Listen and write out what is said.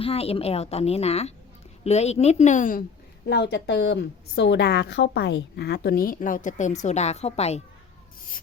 5 ml ตอนนี้นะ เหลืออีกนิดนึง เราจะเติมโซดาเข้าไปนะคะตัวนี้เราจะเติมโซดาเข้าไป